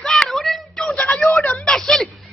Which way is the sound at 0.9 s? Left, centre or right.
Left.